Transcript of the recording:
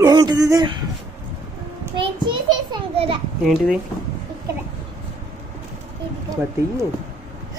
ఏంటిది ఇది? మేము చూసేసాం కదా. ఏంటిది? ఇక్కడ. మరి.